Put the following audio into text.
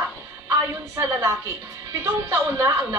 Ayon sa lalaki, 7 taon na ang